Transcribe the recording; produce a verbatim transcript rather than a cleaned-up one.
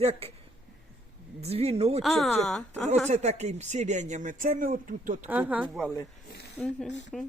Як дзвіночок, це- А, ага. оце таким сиренями. Це ми отут от Ага. купували. Мгм.